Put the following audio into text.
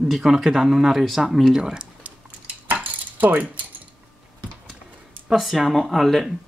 Dicono che danno una resa migliore. Poi passiamo alle